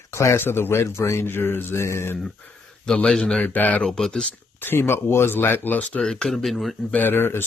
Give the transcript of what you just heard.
Clash of the Red Rangers and the Legendary Battle, but this team up was lackluster. It could have been written better.